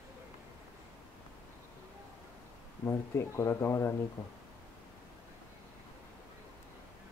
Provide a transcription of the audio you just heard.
Martín, con la cámara Nikon.